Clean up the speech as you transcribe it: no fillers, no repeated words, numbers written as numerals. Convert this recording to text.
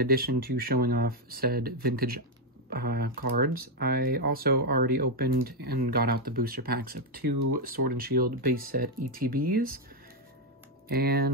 Addition to showing off said vintage cards, I also already opened and got out the booster packs of two Sword and Shield base set ETBs. And